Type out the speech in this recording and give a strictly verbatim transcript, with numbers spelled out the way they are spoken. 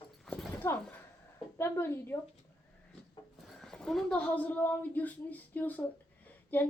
Tamam. Ben böyle gidiyorum. Bunun da hazırlanan videosunu istiyorsan yani.